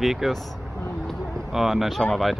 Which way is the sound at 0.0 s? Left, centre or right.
Centre.